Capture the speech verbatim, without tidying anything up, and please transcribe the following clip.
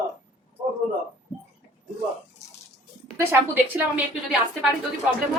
Shampoo দেখছিলাম আমি একটু, যদি আসতে পারি, যদি প্রবলেম হয়।